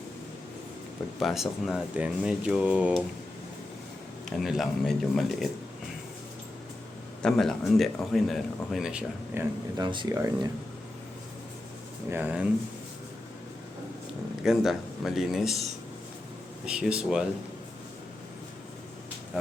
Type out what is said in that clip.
Pagpasok natin, medyo ano lang, medyo maliit. Tama lang, hindi, okay na siya. Ayan, ito ang CR niya. Ayan. Ganda, malinis. As usual.